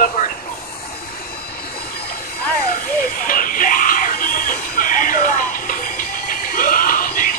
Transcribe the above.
Vertical. Alright, here we go.